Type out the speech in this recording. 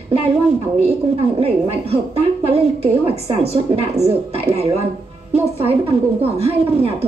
Đài Loan và Mỹ cũng đang đẩy mạnh hợp tác và lên kế hoạch sản xuất đạn dược tại Đài Loan. Một phái đoàn gồm khoảng 25 nhà thầu.